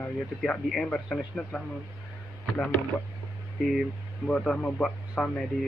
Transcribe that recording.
Iaitu pihak BN Barisan Nasional telah membuat saman di.